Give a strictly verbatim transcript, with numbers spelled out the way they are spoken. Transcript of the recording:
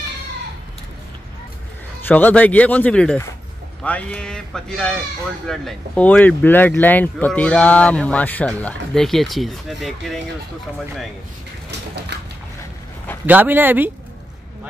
शौकत भाई, ये कौन सी ब्रीड है? भाई ये पतीरा है, old blood line. Old blood line पतीरा, माशाल्लाह। देखिए चीज, जिसने देखते रहेंगे उसको समझ में आएंगे। गाभिन है अभी?